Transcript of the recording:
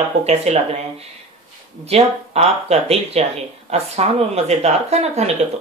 आपको कैसे लग रहे हैं। जब आपका दिल चाहे आसान और मज़ेदार खाना खाने का तो।